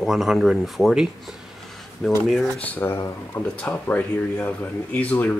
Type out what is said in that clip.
140 millimeters. On the top right here you have an easily